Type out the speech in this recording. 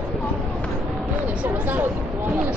因为你瘦了30斤多了。